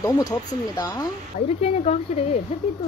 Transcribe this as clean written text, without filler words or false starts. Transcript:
너무 덥습니다. 이렇게 하니까 확실히 햇빛도.